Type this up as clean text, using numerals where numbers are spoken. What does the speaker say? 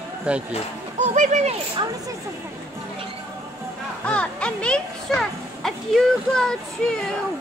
Thank you. Oh, wait, wait, wait. I want to say something. And make sure if you go to